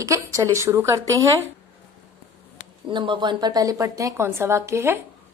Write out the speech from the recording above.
ठीक है, चलिए शुरू करते हैं। नंबर 1 पर पहले पढ़ते हैं कौन सा वाक्य है।